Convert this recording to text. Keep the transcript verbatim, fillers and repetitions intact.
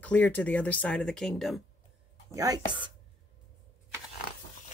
Clear to the other side of the kingdom. Yikes.